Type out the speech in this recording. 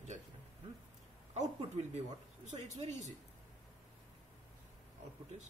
Judgment. Output will be what? So it's very easy. Output is